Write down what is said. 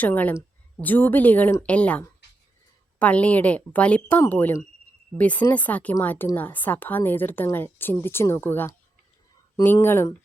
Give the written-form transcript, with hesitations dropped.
ങ്ങളും ജൂബിലികളും എല്ലാം. പള്ളിയുടെ വലിപ്പം പോലും ബിസിനസ്സാക്കി മാറ്റുന്ന സഭാ നേതൃത്വങ്ങൾ ചിന്തിച്ചു നോക്കുക. നിങ്ങളും.